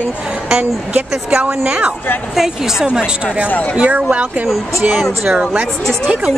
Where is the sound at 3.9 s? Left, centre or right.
Right.